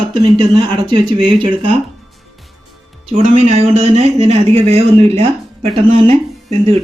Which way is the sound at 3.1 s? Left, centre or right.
Centre.